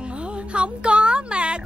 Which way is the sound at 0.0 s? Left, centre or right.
Right.